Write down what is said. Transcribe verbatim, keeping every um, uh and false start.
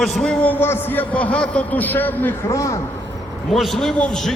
Можливо, у вас є багато душевних ран. Можливо, в житті.